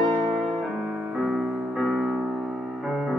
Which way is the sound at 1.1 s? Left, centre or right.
Centre.